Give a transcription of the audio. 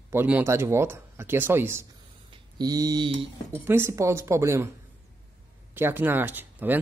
Pode montar de volta. Aqui é só isso. E o principal dos problemas, que é aqui na haste, tá vendo?